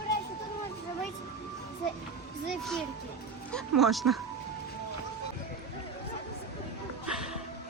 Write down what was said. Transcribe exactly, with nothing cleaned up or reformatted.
До речі, тут можна зробити з- зефірки. Можна.